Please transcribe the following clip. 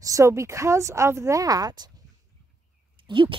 So because of that, you